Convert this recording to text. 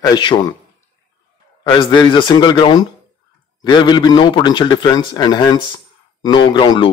as shown. As there is a single ground, there will be no potential difference and hence no ground loop.